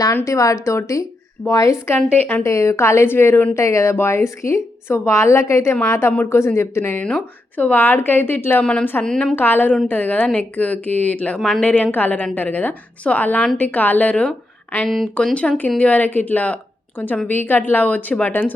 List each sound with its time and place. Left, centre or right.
0.3 s a woman's voice: left
3.5 s a woman's voice: left
7.0 s speech: left
8.6 s a woman's voice: left
9.3 s a woman's voice: left
11.3 s a woman's voice: centre
11.6 s a woman's voice: left
14.8 s speech: centre
15.1 s a woman's voice: centre